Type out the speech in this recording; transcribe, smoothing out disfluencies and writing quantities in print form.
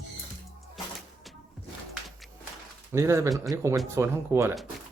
นี่น่าจะเป็นอันนี้คงเป็นโซนห้องครัวแหละ